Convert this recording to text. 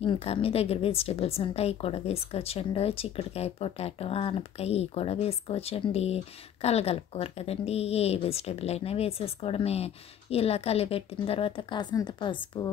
ఇంకా మీ దగ్గర వెజిటేబుల్స్ ఉంటాయి అవి కూడా వేసుకోవచ్చండి. చిక్కుడుకాయ, పొటాటో, ఆనపకాయ ఇవి కూడా వేసుకోవచ్చండి. కలగలుపుకోరు కదండి, ఏ వెజిటేబుల్ అయినా వేసేసుకోవడమే. ఇలా కలిపెట్టిన తర్వాత కాసంత పసుపు,